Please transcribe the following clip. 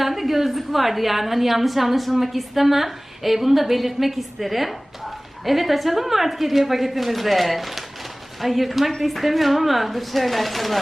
De gözlük vardı yani, hani yanlış anlaşılmak istemem. Bunu da belirtmek isterim. Evet, açalım mı artık hediye paketimizi? Ay, yırtmak da istemiyorum ama dur şöyle açalım.